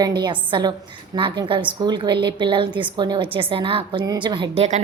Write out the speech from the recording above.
అండి అస్సలు. నాకు ఇంకా స్కూల్కి వెళ్ళి పిల్లల్ని తీసుకొని వచ్చేసానా, కొంచెం హెడ్ఏక్.